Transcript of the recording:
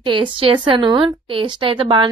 Taste చేశాను. Taste అయితే బాగానే.